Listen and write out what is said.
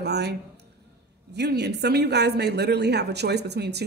Divine union. Some of you guys may literally have a choice between two